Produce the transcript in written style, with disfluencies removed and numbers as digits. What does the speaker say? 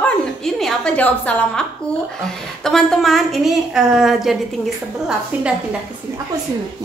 Ini apa jawab salam aku. Teman-teman, ini jadi tinggi sebelah, pindah-pindah ke sini. Aku sini.